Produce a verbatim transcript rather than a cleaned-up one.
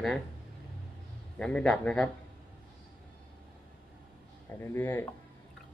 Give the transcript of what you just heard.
นะ ยังไม่ดับนะครับ ไปเรื่อยๆ